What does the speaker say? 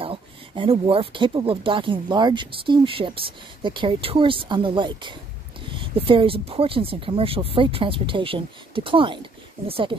And a wharf capable of docking large steamships that carry tourists on the lake. The ferry's importance in commercial freight transportation declined in the second